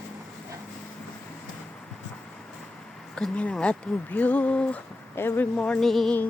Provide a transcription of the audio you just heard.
Ganyan ang ating view every morning.